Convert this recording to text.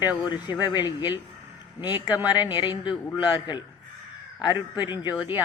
ஒரு சிவவெளியில் நீக்கமற நிறைந்து உள்ளார்கள். அருட்பெருஞ்சோதி.